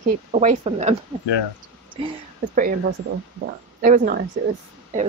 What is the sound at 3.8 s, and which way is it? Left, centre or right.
Speech, centre.